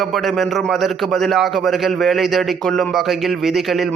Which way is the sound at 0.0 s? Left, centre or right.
Centre.